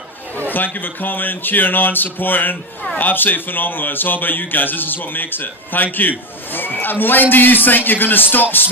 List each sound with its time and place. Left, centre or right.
0.4 s a man's voice: left